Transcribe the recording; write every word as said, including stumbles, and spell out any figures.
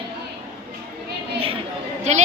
जले।